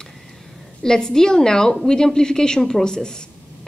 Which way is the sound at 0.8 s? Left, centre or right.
Centre.